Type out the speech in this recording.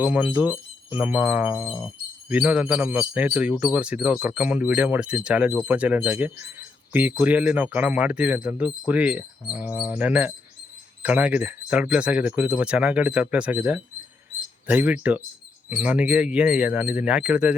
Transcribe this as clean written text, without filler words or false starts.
ತೊಗೊಂಬಂದು ನಮ್ಮ ವಿನೋದ್ ಅಂತ ನಮ್ಮ ಸ್ನೇಹಿತರು ಯೂಟ್ಯೂಬರ್ಸ್ ಇದ್ದರು, ಅವ್ರು ಕರ್ಕೊಂಬಂದು ವೀಡಿಯೋ ಮಾಡಿಸ್ತೀನಿ challenge, open challenge ಆಗಿ. ಈ ಕುರಿಯಲ್ಲಿ ನಾವು ಕಣ ಮಾಡ್ತೀವಿ ಅಂತಂದು ಕುರಿ ನೆನ್ನೆ ಕಣ ಆಗಿದೆ, ಥರ್ಡ್ ಪ್ಲೇಸ್ ಆಗಿದೆ. ಕುರಿ ತುಂಬ ಚೆನ್ನಾಗಿ ಗಾಡಿ ಥರ್ಡ್ ಪ್ಲೇಸ್ ಆಗಿದೆ. ದಯವಿಟ್ಟು ನನಗೆ ಏನು, ನಾನು ಇದನ್ನು ಯಾಕೆ ಹೇಳ್ತಾ ಇದ್ದೀನಿ.